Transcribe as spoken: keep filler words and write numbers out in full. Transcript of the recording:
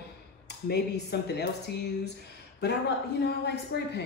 Maybe something else to use, but I, you know, I like spray paint.